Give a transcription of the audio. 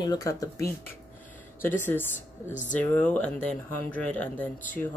You look at the beak. So this is 0 and then 100 and then 200.